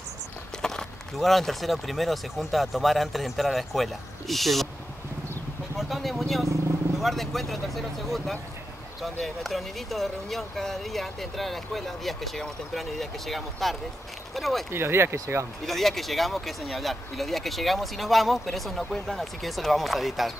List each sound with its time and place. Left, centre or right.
0.6 s speech: centre
5.8 s speech: centre
14.7 s speech: right
15.6 s speech: centre